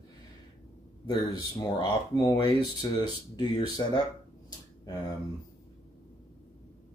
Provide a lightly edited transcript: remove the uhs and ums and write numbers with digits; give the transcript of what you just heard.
There's more optimal ways to do your setup.